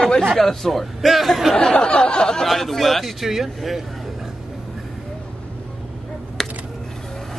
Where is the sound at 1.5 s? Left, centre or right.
Centre.